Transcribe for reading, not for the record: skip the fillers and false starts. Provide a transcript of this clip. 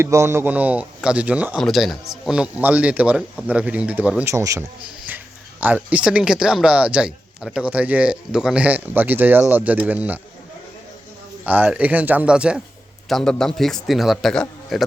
বা অন্য কোনো কাজের জন্য আমরা যাই না, অন্য মাল নিতে পারেন আপনারা, ফিটিং দিতে পারবেন, সমস্যা নেই। আর স্টার্টিং ক্ষেত্রে আমরা যাই। আর একটা কথাই যে দোকানে বাকি চাই আর লজ্জা দিবেন না। আর এখানে চান্দা আছে, চান্দার দাম ফিক্স 3000 টাকা। এটা।